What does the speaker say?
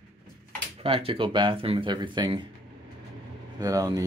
Practical bathroom with everything that I'll need.